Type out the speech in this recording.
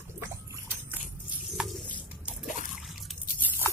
(no speech)